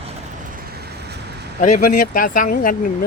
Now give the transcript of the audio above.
อันนี้เพิ่นเฮ็ดตาสังกัน